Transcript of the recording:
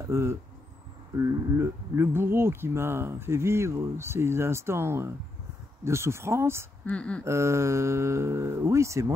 Le bourreau qui m'a fait vivre ces instants de souffrance, oui, c'est mon.